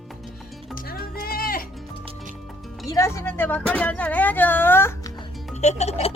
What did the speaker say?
여러분들 일하시는데 막걸리 한잔 해야죠.